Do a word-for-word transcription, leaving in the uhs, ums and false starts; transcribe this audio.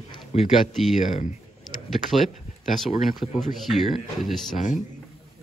We've got the, um, the clip. That's what we're gonna clip over here to this side.